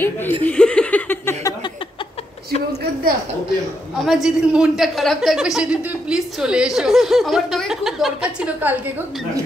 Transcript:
শুভঙ্কর দা, আমার যেদিন মনটা খারাপ থাকবে সেদিন তুমি প্লিজ চলে এসো, আমার তোমাকে খুব দরকার ছিল কালকে গো।